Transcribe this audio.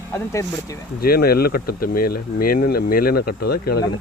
ಅದನ್ನ ತೆಗೆದ್ಬಿಡ್ತೀವಿ. ಜೇನು ಎಲ್ಲ ಕಟ್ಟುತ್ತೆ? ಮೇಲಿನ ಕಟ್ಟೋದಾ, ಕೆಳಗಡೆ?